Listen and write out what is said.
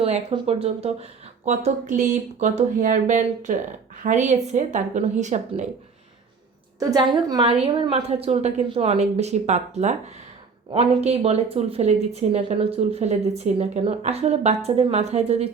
এখন পর্যন্ত কত ক্লিপ, কত হেয়ার ব্যান্ড হারিয়েছে তার কোনো হিসাব নেই। তো যাই হোক, মারিয়ামের মাথার চুলটা কিন্তু অনেক বেশি পাতলা। অনেকেই বলে চুল ফেলে দিচ্ছি না কেন, চুল ফেলে দিচ্ছি না কেন। আসলে বাচ্চাদের মাথায় যদি